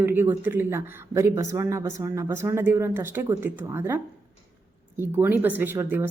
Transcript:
ಇವರಿಗೆ ಗೊತ್ತಿರಲಿಲ್ಲ. ಬರೀ ಬಸವಣ್ಣ ಬಸವಣ್ಣ ಬಸವಣ್ಣ ದೇವರು ಅಂತ ಅಷ್ಟೇ ಗೊತ್ತಿತ್ತು. ಆದ್ರೆ ಈ ಗೋಣಿ ಬಸವೇಶ್ವರ ದೇವಸ್ಥಾನ.